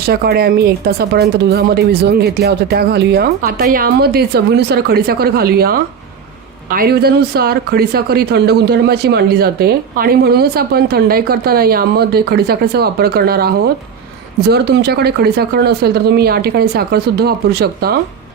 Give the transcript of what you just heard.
काड्या मी 1 तासापर्यंत दुधामध्ये भिजवून घेतल्या होत्या, त्या घालूया. आता यामध्ये चवीनुसार खडीसाखर घालूया. आयुर्वेदानुसार खडीसाखर ही थंड गुणधर्माची मानली जाते आणि म्हणूनच आपण थंडाई करताना यामध्ये खडीसाखरेचा वापर करणार आहोत. जर तुमच्याकडे खडीसाखर नसेल तर तुम्ही या ठिकाणी साखरसुद्धा वापरू शकता.